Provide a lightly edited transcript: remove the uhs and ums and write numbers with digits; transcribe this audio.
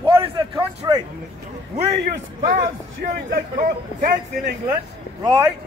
What is a country? We use pounds, shillings, and pence in England, right?